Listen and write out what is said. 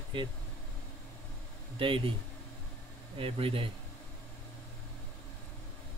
It daily, every day.